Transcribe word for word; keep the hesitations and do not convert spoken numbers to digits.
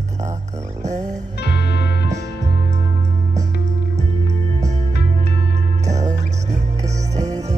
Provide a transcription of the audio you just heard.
Apocalypse. Go and sneak us through the